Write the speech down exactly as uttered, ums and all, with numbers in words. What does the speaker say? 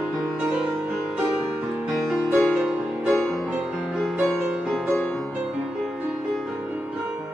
(no speech)